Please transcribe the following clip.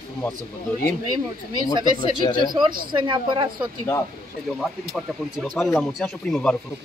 Frumoasă vă dorim. Mulțumim, mulțumim, să aveți serviciu ușor și să ne apărați tot timpul. Da. De o marcă din partea Poliției Locale, la mulți ani și o primăvară.